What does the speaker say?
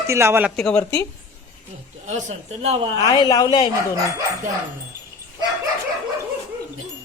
ती लावा लागते का वरती? असेल तर लावा. आहे, लावले आहे मी दोन्ही. द्या मला.